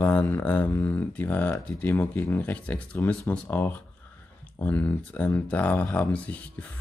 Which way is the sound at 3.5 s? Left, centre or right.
Left.